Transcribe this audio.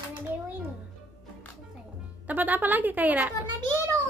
Warna biru ini. Dapat apa lagi, Kaira? Warna biru.